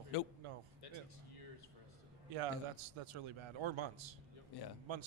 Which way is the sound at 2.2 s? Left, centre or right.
Right.